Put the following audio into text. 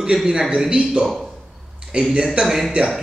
Che viene aggredito evidentemente ha